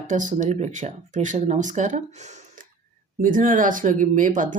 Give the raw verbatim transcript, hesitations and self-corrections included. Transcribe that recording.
Doctor సుందరి ప్రేక్ష ప్రేక్షకు నమస్కారం. మిథున రాశిలోకి మే పద్నాలుగు.